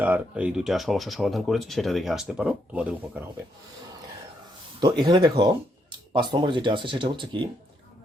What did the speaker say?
আর এই দুইটা সমস্যার সমাধান করেছি, সেটা দেখে আসতে পারো, তোমাদের উপকার হবে। তো এখানে দেখো, 5 নম্বরে যেটা আছে সেটা হচ্ছে কি,